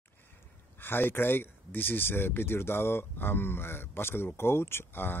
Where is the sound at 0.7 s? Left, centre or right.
Left.